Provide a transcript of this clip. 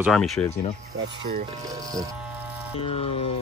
Army shaves, you know? That's true. Yeah.